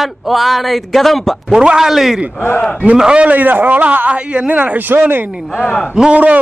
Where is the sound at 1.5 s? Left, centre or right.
Centre.